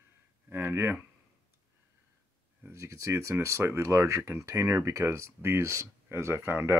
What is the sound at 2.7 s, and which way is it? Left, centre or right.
Speech, right.